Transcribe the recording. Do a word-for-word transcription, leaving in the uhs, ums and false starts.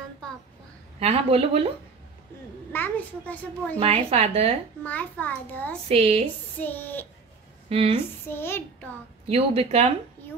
पापा। हाँ हाँ, बोलो बोलो। मैम, इसको कैसे बोलेंगे? My father. My father. Say. Say. Hmm. Say dog. You become. You.